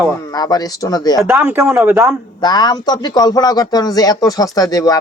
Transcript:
আবার স্টোনও দেয়া। দাম কেমন হবে? দাম? দাম তো আপনি কল্পনা করতে পারেন যে এত সস্তায় দেবো।